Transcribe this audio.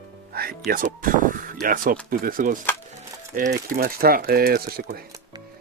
はい、ヤソップ。ヤソップですごい。来ました。そしてこれ。